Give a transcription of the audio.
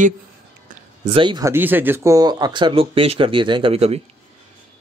एक ज़ईफ़ हदीस है जिसको अक्सर लोग पेश कर दिए थे कभी कभी।